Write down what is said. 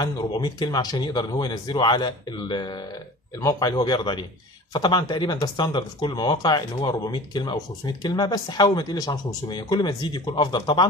400 كلمة عشان يقدر ان هو ينزله على الموقع اللي هو بيعرض عليه. فطبعا تقريبا ده standard في كل المواقع ان هو 400 كلمة أو 500 كلمة، بس حاول ما تقلش عن 500، كل ما تزيد يكون أفضل طبعا.